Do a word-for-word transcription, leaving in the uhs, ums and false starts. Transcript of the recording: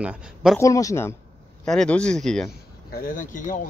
Bir qo'l mashinami? Koreyada o'zingizga kelgan. Koreyadan kelgan.